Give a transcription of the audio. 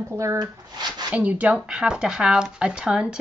Simpler, and you don't have to have a ton to